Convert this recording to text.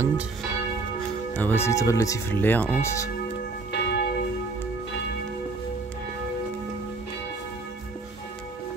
Aber es sieht relativ leer aus.